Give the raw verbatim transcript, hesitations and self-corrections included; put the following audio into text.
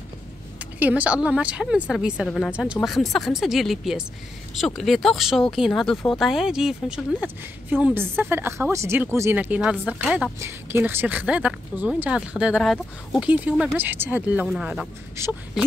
فيه ما شاء الله ما شحال من service البنات، هانتوما خمسة خمسة ديال les pièces. شوف les torchons، كاين هاد الفوطه هادي، فهمتوا البنات؟ فيهم بزاف الأخوات ديال الكوزينة. كاين هاد الزرق هذا، كاين أختي الخضيضر زوين حتى هاد الخضيضر هذا، وكاين فيهم البنات حتى هاد اللون هذا. شو.